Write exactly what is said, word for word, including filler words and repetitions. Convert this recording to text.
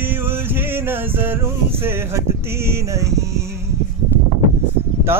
उलझी नजर उनसे हटती नहीं।